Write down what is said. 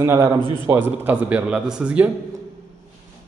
Zinalarimiz 100% bitkazib beriladi sizga.